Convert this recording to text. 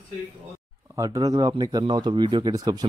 Order अगर आपने करना हो तो वीडियो के डिस्क्रिप्शन।